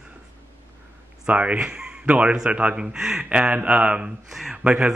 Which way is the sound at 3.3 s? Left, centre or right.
Right.